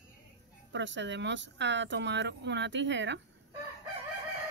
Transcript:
Procedemos a tomar una tijera.